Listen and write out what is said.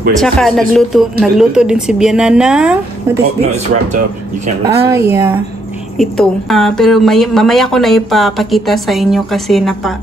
Tsaka nagluto din si Biana ng, what is this? Oh, no, it's wrapped up. You can't really see. Ah, yeah. Ito. Ah, pero mamaya ko na ipapakita sa inyo kasi.